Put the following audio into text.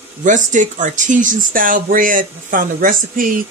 Rustic artisan style bread. I found a recipe.